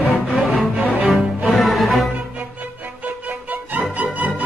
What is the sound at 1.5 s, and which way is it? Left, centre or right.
Music, centre.